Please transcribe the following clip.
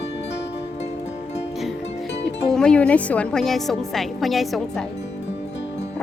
อีปูมาอยู่ในสวนพ่อใหญ่สงสัยพ่อใหญ่สงสัย